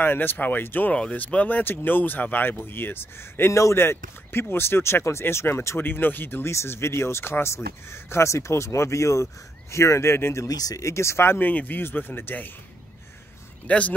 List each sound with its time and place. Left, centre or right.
0.0 s speech: left
5.8 s speech: left
6.5 s speech: left
10.5 s speech: left
11.3 s speech: left
13.7 s speech: left